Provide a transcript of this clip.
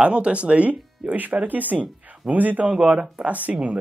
Anotou isso daí? Eu espero que sim. Vamos então agora para a segunda.